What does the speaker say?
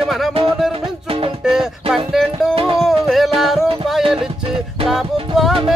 మనము నిర్మించుకుంటే 12,000 రూపాయలిచ్చి ప్రభుత్వమే.